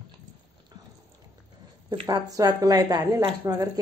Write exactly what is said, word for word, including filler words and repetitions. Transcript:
यो पात स्वादको लागि त हाल्ने, लास्टमा गएर।